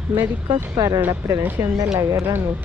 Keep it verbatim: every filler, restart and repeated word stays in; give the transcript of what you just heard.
Médicos para la Prevención de la Guerra Nuclear.